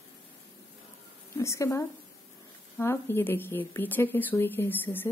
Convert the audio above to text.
इसके बाद आप ये देखिए पीछे के सुई के हिस्से से।